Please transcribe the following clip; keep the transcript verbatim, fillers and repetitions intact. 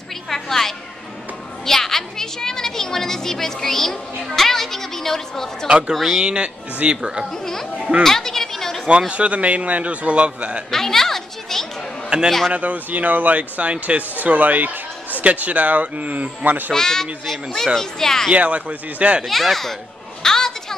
Pretty far fly. Yeah, I'm pretty sure I'm gonna paint one of the zebras green. I don't really think it'll be noticeable if it's only A green zebra. Mm-hmm. Hmm. I don't think it'll be noticeable. Well, I'm sure the mainlanders will love that. I know, did you think? yeah. And then one of those, you know, like scientists will like sketch it out and want to show it to the museum and stuff. like Lizzie's dad. Yeah, like Lizzie's dad, yeah. Exactly. I'll have to tell